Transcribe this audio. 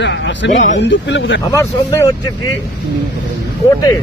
আমার সন্দেহ হচ্ছে কি কোর্টে।